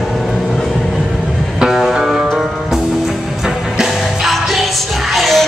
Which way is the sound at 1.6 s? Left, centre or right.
Centre.